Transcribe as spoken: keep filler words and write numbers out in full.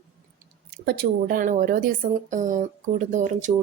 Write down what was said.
ഇപ്പോൾ ചൂടാണ്, ഓരോ ദിവസം കൂടുന്തോറും ചൂട്.